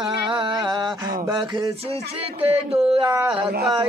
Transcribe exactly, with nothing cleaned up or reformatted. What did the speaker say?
बख्शिश के दुआ।